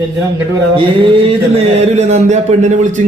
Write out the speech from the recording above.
എന്തിനാ അങ്ങോട്ട് വരാതെ? ഏത് നേരമില്ല നന്ദ ആ പെണ്ണിനെ വിളിച്ച്.